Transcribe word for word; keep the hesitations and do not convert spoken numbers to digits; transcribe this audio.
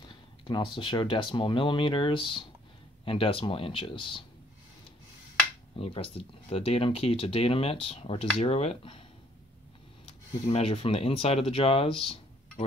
You can also show decimal millimeters and decimal inches. And you press the, the datum key to datum it or to zero it. You can measure from the inside of the jaws or